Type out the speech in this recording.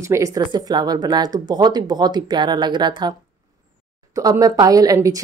में इस तरह से फ्लावर बनाया, तो बहुत ही प्यारा लग रहा था। तो अब मैं पायल एंड बिछिया।